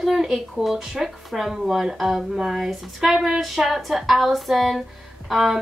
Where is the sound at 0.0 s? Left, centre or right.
Centre.